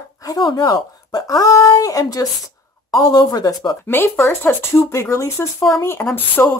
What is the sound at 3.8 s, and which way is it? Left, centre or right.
Speech, left.